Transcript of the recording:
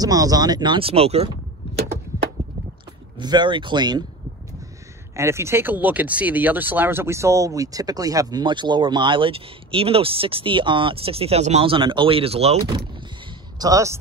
Miles on it, non-smoker, very clean. And if you take a look and see the other Soleras that we sold, we typically have much lower mileage. Even though 60,000 miles on an 08 is low, to us,